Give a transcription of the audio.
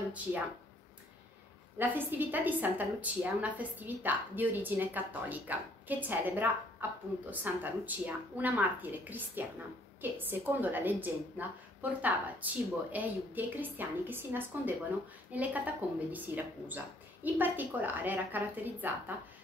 Lucia. La festività di Santa Lucia è una festività di origine cattolica che celebra appunto Santa Lucia, una martire cristiana che, secondo la leggenda, portava cibo e aiuti ai cristiani che si nascondevano nelle catacombe di Siracusa. In particolare era caratterizzata